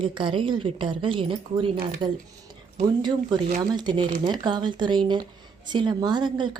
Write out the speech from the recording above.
கரையில் விட்டார்கள் என கூறினார்கள். ஒன்றும் புரியாமல் திணறினர் காவல்துறையினர். சில மாதங்கள்.